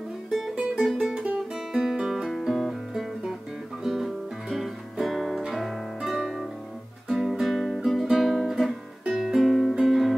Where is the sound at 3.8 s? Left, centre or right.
Centre.